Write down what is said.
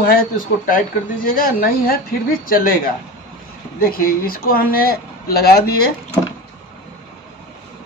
है तो इसको टाइट कर दीजिएगा, नहीं है फिर भी चलेगा। देखिए इसको हमने लगा दिए।